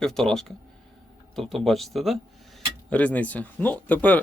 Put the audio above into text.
Півторашка. Тобто, бачите, да? Різницю. Ну, тепер.